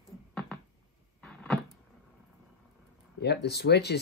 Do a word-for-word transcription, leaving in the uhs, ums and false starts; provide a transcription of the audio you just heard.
Yep, the switch is